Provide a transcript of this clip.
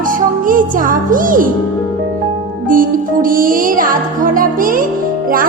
সঙ্গে যাবি? দিন ফুরিয়ে রাত ঘনাবে, রাত।